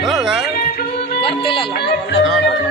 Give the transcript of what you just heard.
ಹೋಗ. ಗೊತ್ತಿಲ್ಲಲ್ಲ. ಹ್ಞೂ.